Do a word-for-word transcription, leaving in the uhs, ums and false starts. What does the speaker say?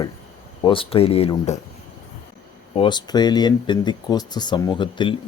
ഓസ്ട്രേലിയയിലുണ്ട്. Australian പെന്തിക്കോസ്ത് സമൂഹത്തിൽ.